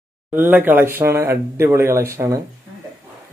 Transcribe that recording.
നല്ല കളക്ഷനാണ്, അടിപൊളി കളക്ഷനാണ്.